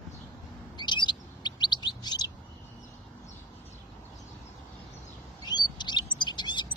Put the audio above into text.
(no speech)